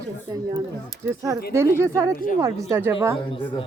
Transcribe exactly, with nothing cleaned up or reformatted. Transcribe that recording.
Gerçekten yani biz cesaret, deli cesareti mi var bizde acaba? Bence de.